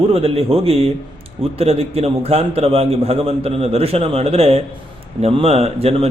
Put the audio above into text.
ಪೂರ್ವದಲ್ಲಿ ಹೋಗಿ ಉತ್ತರ ದಿಕ್ಕಿನ ಮುಖಾಂತರವಾಗಿ ಭಗವಂತನನ್ನು ದರ್ಶನ ಮಾಡಿದ್ರೆ ನಮ್ಮ ಜನ್ಮ.